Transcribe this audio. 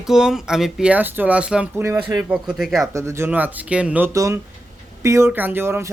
আলাইকুম, আমি পিয়াস চলে আসলাম পূর্ণিমা শাড়ির পক্ষ থেকে আপনাদের জন্য আজকে নতুন পিওর কাঞ্জিভরম।